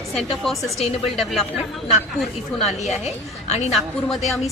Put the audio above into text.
Centre for Sustainable Development, Nagpur इथून आली आहे आणि नागपूरमध्ये आम्ही.